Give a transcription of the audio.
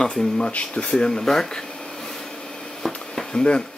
Nothing much to see in the back. And then